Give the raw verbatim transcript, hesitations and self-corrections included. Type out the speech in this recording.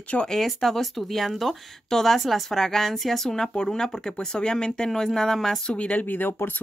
Hecho, he estado estudiando todas las fragancias una por una porque pues obviamente no es nada más subir el video por subir.